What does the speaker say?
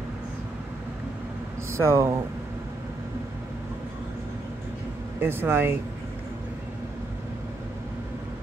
So it's like